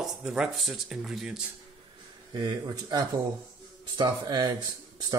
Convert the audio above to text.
The requisite ingredients. Which apple, stuff, eggs, stuff.